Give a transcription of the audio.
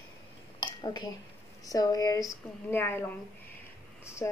Okay, so here's nylon. So.